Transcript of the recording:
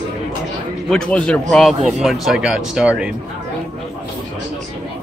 Which wasn't a problem once I got started.